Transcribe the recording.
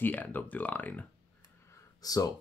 The end of the line. So,